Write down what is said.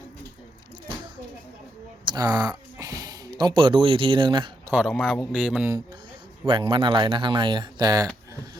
ต้องเปิดดูอีกทีนึงนะ ถอดออกมาบางทีมัน แหว่งมันอะไรนะข้างในนะแต่